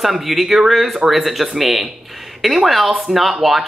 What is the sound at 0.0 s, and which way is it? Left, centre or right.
Speech, centre.